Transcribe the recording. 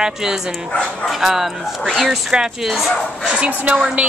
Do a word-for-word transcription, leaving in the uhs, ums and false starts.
Scratches and um, her ear scratches. She seems to know her name.